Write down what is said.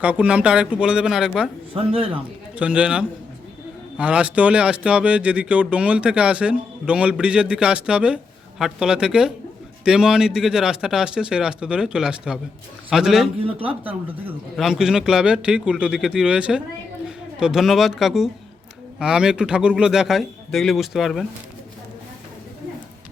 কাকুর নামটা আর একটু বলে দেবেন আরেকবার। সঞ্জয় রাম। সঞ্জয় নাম। আর আসতে হলে আসতে হবে, যদি কেউ ডোঙ্গল থেকে আসেন, ডোঙ্গল ব্রিজের দিকে আসতে হবে, হাটতলা থেকে তেমোয়ানির দিকে যে রাস্তাটা আসছে সেই রাস্তা ধরে চলে আসতে হবে। আসলে রামকৃষ্ণ ক্লাব, তার উল্টো দিকে দোকান। রামকৃষ্ণ ক্লাবের ঠিক উল্টো দিকেতেই রয়েছে। তো ধন্যবাদ কাকু। আমি একটু ঠাকুরগুলো দেখাই, দেখলে বুঝতে পারবেন।